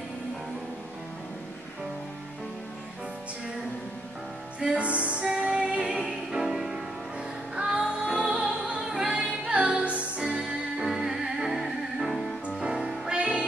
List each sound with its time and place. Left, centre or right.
4.6 s music: right
10.8 s music: centre
12.5 s music: centre